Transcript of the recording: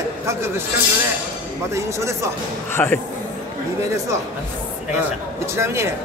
カクカクしかんでね、また優勝ですわ。はい。有名ですわ。うん、ちなみに。